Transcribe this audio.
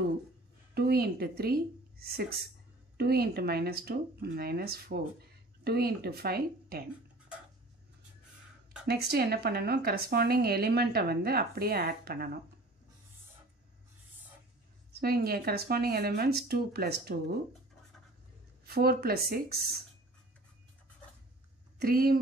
2, 2 into 3 6, 2 into minus 2 minus 4, 2 into 5 10. Next என்ன பண்ணணும்? Corresponding எலிமெண்ட்டை வந்து அப்படியே ஆட் பண்ணணும். ஸோ இங்கே corresponding elements 2 plus 2, 4 plus 6, 3.